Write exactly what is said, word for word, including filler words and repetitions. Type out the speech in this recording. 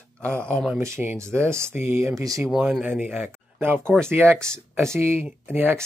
Uh, all my machines. This, the M P C one, and the X. Now, of course, the X S E and the X.